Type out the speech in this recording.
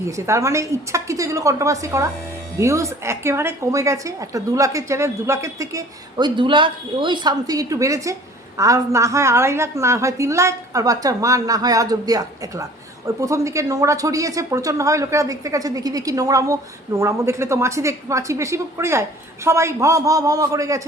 দিয়েছে। তার মানে ইচ্ছাকৃত এগুলো কন্ট্রোভার্সি করা। ভিউজ একেবারে কমে গেছে। একটা 2 লাখের চ্যানেল 2 লাখের থেকে ওই 2 লাখ ওই সামথিং একটু বেড়েছে, আর না হয় 2.5 লাখ, না হয় 3 লাখ, আর বাচ্চার মা না হয় আজ অব্দি 1 লাখ। ওই প্রথম দিকে নোংরা ছড়িয়েছে প্রচণ্ডভাবে, লোকেরা দেখতে গেছে, দেখি দেখি নোংরামো নোংরামো দেখলে তো মাছি বেশি করে যায়, সবাই ভ ভ ভ ভ করে গেছে।